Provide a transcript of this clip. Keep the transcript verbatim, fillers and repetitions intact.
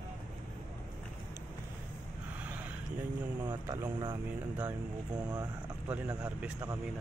Yan yung mga talong namin. Ang daming bubunga. Actually, nag-harvest na kami.